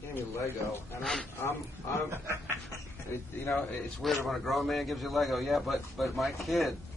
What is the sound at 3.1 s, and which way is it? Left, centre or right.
Speech, left.